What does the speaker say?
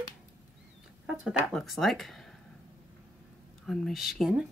That's what that looks like on my skin.